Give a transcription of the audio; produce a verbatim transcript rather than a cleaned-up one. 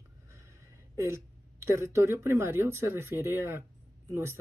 El territorio primario se refiere a nuestra